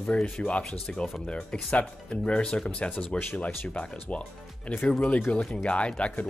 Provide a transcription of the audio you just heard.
Very few options to go from there, except in rare circumstances where she likes you back as well. And if you're a really good looking guy, that could